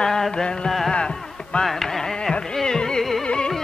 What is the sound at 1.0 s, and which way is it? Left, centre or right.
Music, left.